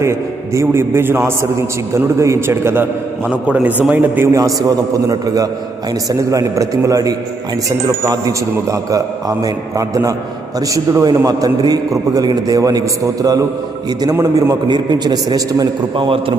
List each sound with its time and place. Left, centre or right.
0.0 s a man's voice: right
3.2 s a man's voice: centre
4.3 s a man's voice: right
14.2 s a man's voice: right
14.7 s a man's voice: right